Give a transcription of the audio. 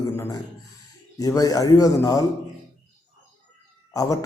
இவை அழிவதனால். அவற்றை.